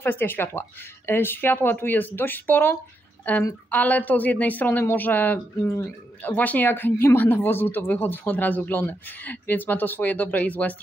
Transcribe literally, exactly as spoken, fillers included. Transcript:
Kwestia światła. Światła tu jest dość sporo, ale to z jednej strony może właśnie jak nie ma nawozu, to wychodzą od razu glony, więc ma to swoje dobre i złe strony.